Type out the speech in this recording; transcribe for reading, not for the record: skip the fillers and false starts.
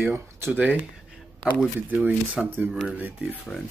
Today I will be doing something really different.